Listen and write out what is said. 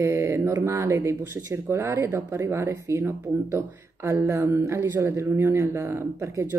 Normale dei bus circolari e dopo arrivare fino appunto all'Isola dell'Unione, al parcheggio.